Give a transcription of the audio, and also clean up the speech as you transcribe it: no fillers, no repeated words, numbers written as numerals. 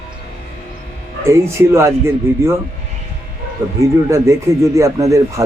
এই ছিল আজকের ভিডিও। তো ভিডিওটা দেখে যদি আপনাদের ভালো